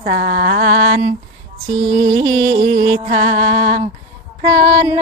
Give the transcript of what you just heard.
สารชี้ทางพระ